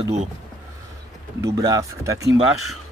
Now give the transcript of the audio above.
Do braço que tá aqui embaixo.